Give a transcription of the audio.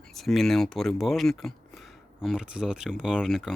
Заміни опори багажника, амортизаторів багажника.